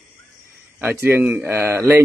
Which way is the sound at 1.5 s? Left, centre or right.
Right.